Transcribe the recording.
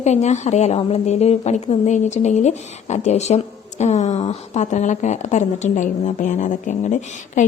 കഴിഞ്ഞാൽ അറിയാലോ, നമ്മളെന്തെങ്കിലും ഒരു പണിക്ക് നിന്ന് കഴിഞ്ഞിട്ടുണ്ടെങ്കിൽ അത്യാവശ്യം പാത്രങ്ങളൊക്കെ പരന്നിട്ടുണ്ടായിരുന്നു. അപ്പോൾ ഞാനതൊക്കെ അങ്ങോട്ട്.